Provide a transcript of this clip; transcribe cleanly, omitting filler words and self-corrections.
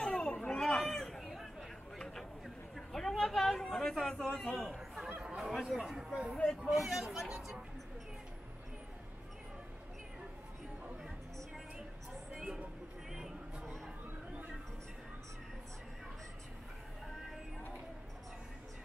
얼른 와봐, 얼른 와봐.